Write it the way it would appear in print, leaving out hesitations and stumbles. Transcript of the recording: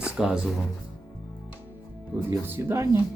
Сказував. Тут є всі дані.